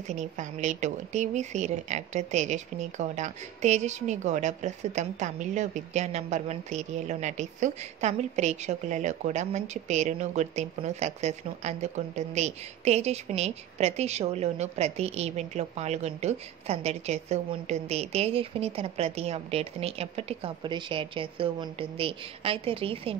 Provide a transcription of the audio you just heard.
Cine Family 2 TV serial actor Tejaswini Gowda. Tejaswini Gowda ప్రస్తుతం తమిళ్లో విద్యా నంబర్ 1 సీరియల్లో నటిస్తూ తమిళ ప్రేక్షకులలో కూడా మంచి పేరును, గుర్తింపును, సక్సెస్ను అందుకుంటుంది. తేజస్విని ప్రతి షోలోనూ, ప్రతి ఈవెంట్లో పాల్గొంటూ సందడి చేస్తూ ఉంటుంది. తేజస్విని తన ప్రతి అప్డేట్స్ని ఎప్పటికప్పుడు షేర్ చేస్తూ ఉంటుంది. అయితే రీసెంట్.